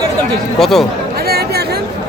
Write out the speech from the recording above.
কত?